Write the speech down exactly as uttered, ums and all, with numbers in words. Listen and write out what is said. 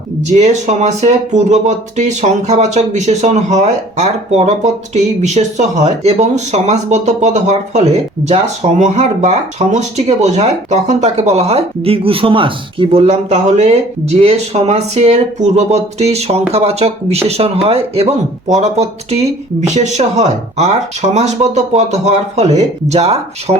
যে সমাসে পূর্বপদটি সংখ্যাবাচক বিশেষণ হয় আর পরপদটি বিশেষ্য হয় এবং সমাসবদ্ধ পদ হওয়ার ফলে যা সমাহার বা সমষ্টিকে বোঝায়, তখন তাকে বলা হয় দ্বিগু সমাস। কি বললাম তাহলে? যে সমাসের পূর্বপদটি সংখ্যাবাচক বিশেষণ হয় এবং পরপদটি বিশেষ্য হয় আর সমাসবদ্ধ পদ হওয়ার ফলে যা।